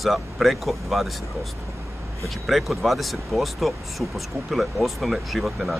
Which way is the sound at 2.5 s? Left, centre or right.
Centre.